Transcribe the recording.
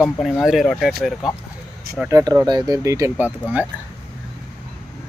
Company மாதிரி rotator இருக்கும். ரொட்டேட்டரோட இது டீட்டெயில் பார்த்துக்கோங்க.